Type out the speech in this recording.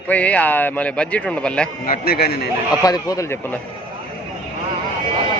పోయి మళ్ళీ బడ్జెట్ ఉండబల్లే. అట్నే కానీ నేను. 10 పూతలు చెప్పున్నా.